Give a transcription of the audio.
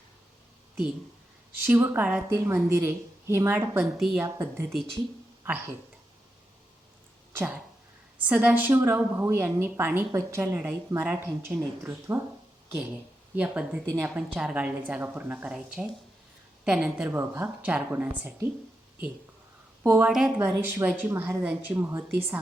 3. शिवकाळातील मंदिरे हेमाडपंथी या पद्धतीची आहेत. 4. सदाशिवराव भाऊ यांनी पानिपतच्या लढाईत मराठ्यांचे नेतृत्व केले. या पद्धतीने आपण चार गाळले जागा पूर्ण करायच्या आहेत. त्यानंतर ब भाग 4 गुणांसाठी. 1. पोवाड्याद्वारे शिवाजी महाराजांची महती.